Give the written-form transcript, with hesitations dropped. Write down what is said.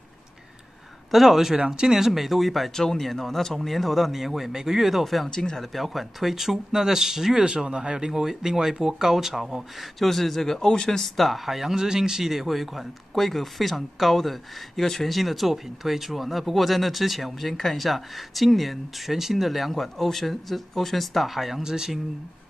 大家好，我是学良。今年是美度100周年哦。那从年头到年尾，每个月都有非常精彩的表款推出。那在10月的时候呢，还有另外一波高潮哦，就是这个 Ocean Star 海洋之星系列会有一款规格非常高的一个全新的作品推出啊。那不过在那之前，我们先看一下今年全新的两款 Ocean Star 海洋之星。